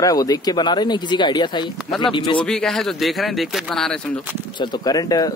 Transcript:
रहा है वो देख के बना रहे हैं, नहीं किसी का आइडिया था ये? मतलब जो भी क्या है जो देख रहे हैं देख के बना रहे हैं समझो। अच्छा, तो करंट।